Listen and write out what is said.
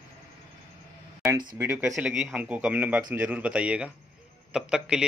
Friends, video कैसी लगी हमको कमेंट बॉक्स में ज़रूर बताइएगा। तब तक के लिए।